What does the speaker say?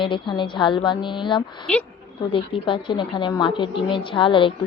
এখানে ঝাল বানিয়ে নিলাম। তো দেখতেই পাচ্ছেন এখানে মাছের ডিমের ঝাল আর একটু।